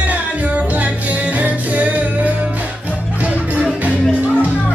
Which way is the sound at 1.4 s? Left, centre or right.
Right.